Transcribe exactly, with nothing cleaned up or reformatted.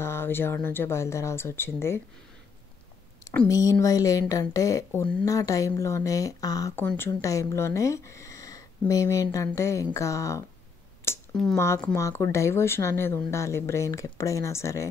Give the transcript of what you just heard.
విజయవాడ నుంచే బయలుదేరాల్సి వచ్చింది. Mean while ఏంటంటే ఉన్న టైంలోనే, ఆ కొంచెం టైంలోనే మేమేంటంటే ఇంకా మాకు మాకు డైవర్షన్ అనేది ఉండాలి బ్రెయిన్కి ఎప్పుడైనా సరే.